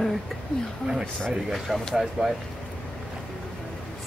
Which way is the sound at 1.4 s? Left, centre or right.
Centre.